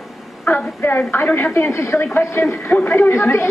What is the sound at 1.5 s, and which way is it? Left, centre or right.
A man's voice, left.